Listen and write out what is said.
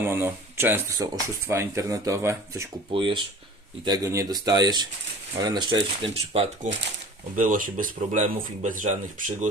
No, często są oszustwa internetowe, coś kupujesz i tego nie dostajesz, ale na szczęście w tym przypadku obyło się bez problemów i bez żadnych przygód.